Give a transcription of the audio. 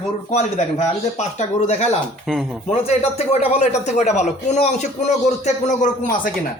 গরুর কোয়ালিটি দেখেন ভাই, আমি যে পাঁচটা গরু দেখালাম, মনে হচ্ছে এটার থেকে ওইটা ভালো, এটার থেকে ওইটা ভালো। কোনো অংশে কোনো গরুর থেকে কোনো গরু কম আছে কিনা।